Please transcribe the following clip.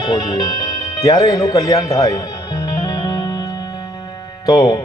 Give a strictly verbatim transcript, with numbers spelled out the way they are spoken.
જોઈએ, ત્યારે એનું કલ્યાણ થાય. તો.